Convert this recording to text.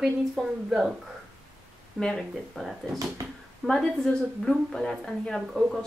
Ik weet niet van welk merk dit palet is. Maar dit is dus het bloempalet en hier heb ik ook al